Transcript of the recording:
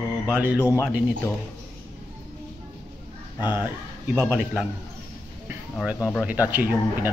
So, bali luma din ito. Ibabalik lang. Alright mga bro, Hitachi yung